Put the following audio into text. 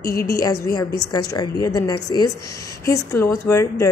Ed, as we have discussed earlier. The next is his clothes were dirty.